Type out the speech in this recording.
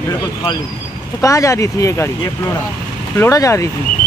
बिल्कुल खाली। तो कहाँ जा रही थी ये गाड़ी? ये पलौड़ा। पलौड़ा जा रही थी।